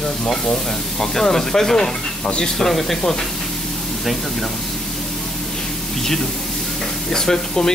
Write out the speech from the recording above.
Mó bom, velho. Qualquer coisa Mano, faz esse frango, tem quanto? 200 gramas. Pedido? Isso vai tu comer.